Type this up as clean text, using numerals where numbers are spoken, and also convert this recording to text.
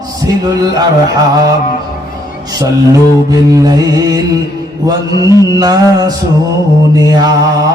সিলুল আরহাম সাল্লু বিল-লাইল ওয়ান নাসু নিয়াম।